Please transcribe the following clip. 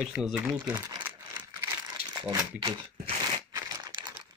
Качественно загнуты. Ладно, пикнуть.